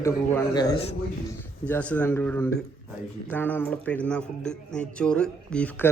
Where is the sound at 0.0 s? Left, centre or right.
Centre.